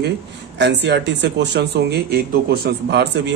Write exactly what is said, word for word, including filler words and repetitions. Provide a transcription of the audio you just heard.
N C E R T से questions होंगे, एक दो क्वेश्चंस बाहर से भी।